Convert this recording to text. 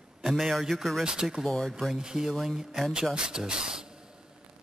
And may our Eucharistic Lord bring healing and justice.